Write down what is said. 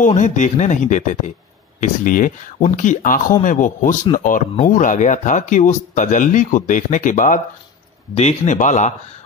वो उन्हें देखने नहीं देते थे। इसलिए उनकी आंखों में वो हुस्न और नूर आ गया था कि उस तजल्ली को देखने के बाद देखने वाला।